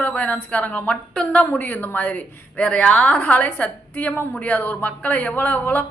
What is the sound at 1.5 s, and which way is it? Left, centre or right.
A woman's voice, left.